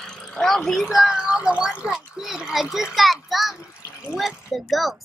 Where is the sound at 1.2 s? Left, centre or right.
Centre.